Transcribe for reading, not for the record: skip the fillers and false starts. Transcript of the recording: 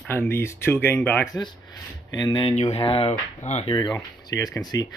On these two gang boxes. And then you have, oh, here we go, so you guys can see.